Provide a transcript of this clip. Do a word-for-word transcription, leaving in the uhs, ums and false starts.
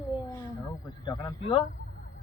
હવે પછી ઢોકળા પીવો.